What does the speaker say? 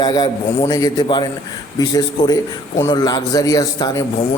জায়গায় ভ্রমণে যেতে পারেন, বিশেষ করে কোনো লাক্সারিয়াস স্থানে ভ্রমণ।